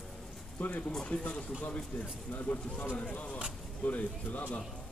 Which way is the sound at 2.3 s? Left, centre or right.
Left.